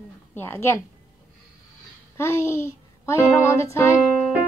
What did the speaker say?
Yeah, again. Hi, why wrong all the time?